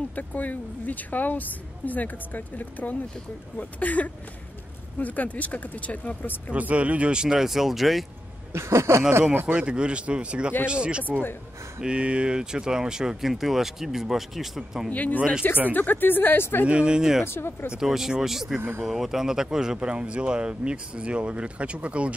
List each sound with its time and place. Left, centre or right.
0.1 s a woman's voice: left
6.5 s speech: right; by 8.0 s centre
8.5 s speech: right
9.3 s speech: right
9.6 s speech: centre
14.9 s a woman's voice: left
16.6 s speech: right
17.2 s speech: left
17.7 s speech: centre
18.6 s speech: right
18.9 s speech: centre; by 22.1 s right